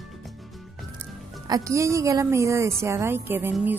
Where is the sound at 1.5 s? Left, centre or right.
Centre.